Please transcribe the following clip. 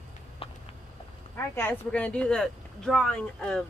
All right, guys, we're gonna do the drawing of